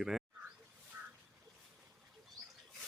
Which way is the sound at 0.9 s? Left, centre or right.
Right.